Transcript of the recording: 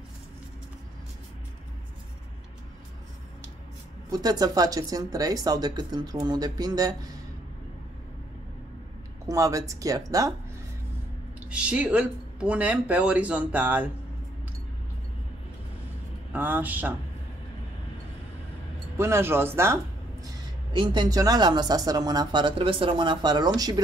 Puteți să-l faceți în 3 sau decât într-unul, depinde cum aveți chef, da? Și îl punem pe orizontal. Așa. Până jos, da? Intenționat l-am lăsat să rămână afară, trebuie să rămână afară. Luăm și